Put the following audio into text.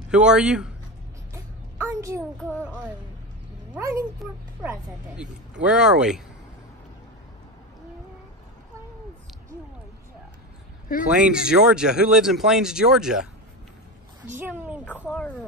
Who are you? I'm Jimmy Carter. I'm running for president. Where are we? Plains, Georgia. Plains, Georgia. Who lives in Plains, Georgia? Jimmy Carter.